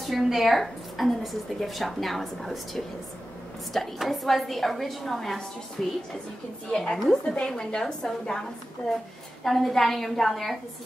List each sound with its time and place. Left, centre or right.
0.0 s a woman's voice: centre
5.8 s a woman's voice: centre